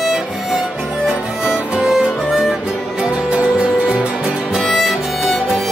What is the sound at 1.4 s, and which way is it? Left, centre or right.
Music, centre.